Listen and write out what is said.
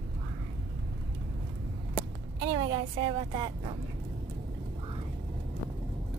Anyway, guys, sorry about that.